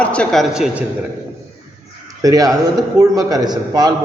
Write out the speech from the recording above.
ஸ்டார்ச்சை கரைச்சி வச்சுருக்கிறேன். சரியா? அது வந்து கூழ்ம கரைசல், பால்.